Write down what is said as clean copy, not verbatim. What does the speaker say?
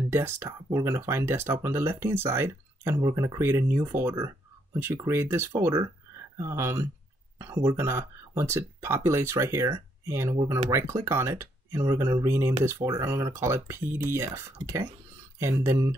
Desktop. We're going to find desktop on the left hand side, and we're going to create a new folder. Once you create this folder, once it populates right here, and we're going to right click on it, and we're going to rename this folder, and we're going to call it PDF. Okay, and then